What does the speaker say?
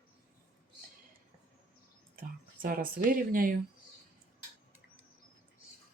Так, зараз вирівняю.